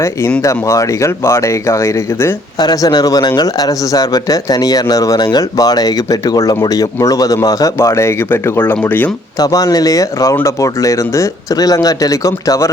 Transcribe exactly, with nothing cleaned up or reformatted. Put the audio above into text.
இந்த மாடிகள் வாடகைக்காக இருக்குது. அரச நிறுவனங்கள், அரசு சார்பற்ற தனியார் நிறுவனங்கள் வாடகைக்கு பெற்றுக்கொள்ள முடியும். முழுவதுமாக வாடகைக்கு பெற்றுக்கொள்ள முடியும். தபால் நிலைய ரவுண்ட் போட்டில் இருந்து ஸ்ரீலங்கா டெலிகாம் டவர்.